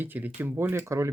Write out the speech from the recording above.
Тем более король.